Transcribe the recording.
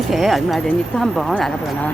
얼마나 되는지 또 한번 알아보러.